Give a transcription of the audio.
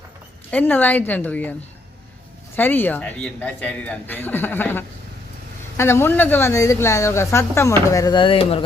என்ன ரைட்டுன்றீங்க? சரியா? சரியண்டா சரிதான். அந்த முன்னுக்கு வந்த இதுக்குள்ள அது ஒரு சத்தம் மட்டும் வருது. அதே மாதிரி.